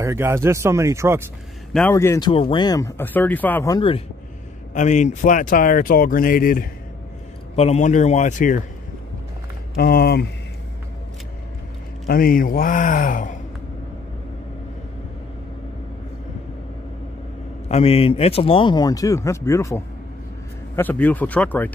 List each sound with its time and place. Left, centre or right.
0.0 s speech: centre
1.7 s speech: centre
4.7 s speech: left
7.5 s speech: left
9.8 s speech: left
12.1 s speech: left
17.6 s speech: left; by 21.7 s centre